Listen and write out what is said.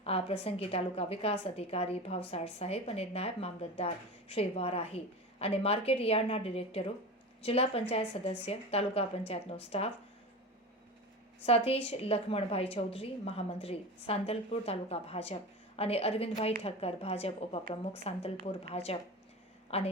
આ પ્રસંગે તાલુકા વિકાસ અધિકારી ભાવસાર સાહેબ અને નાયબ મામલતદાર શ્રી વારાહી અને માર્કેટ યાર્ડના ડિરેક્ટરો, જિલ્લા પંચાયત સદસ્ય, તાલુકા પંચાયતનો સ્ટાફ, સાથે જ લખમણભાઈ ચૌધરી, મહામંત્રી, સાંતલપુર તાલુકા ભાજપ અને અરવિંદભાઈ ઠક્કર, ભાજપ ઉપપ્રમુખ, સાંતલપુર ભાજપ અને